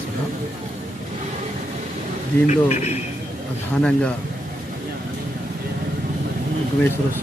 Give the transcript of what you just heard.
దీనిలో ప్రధానంగా కుంకుమేశ్వర.